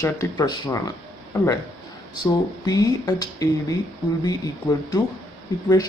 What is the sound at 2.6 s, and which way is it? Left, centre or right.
Speech, centre.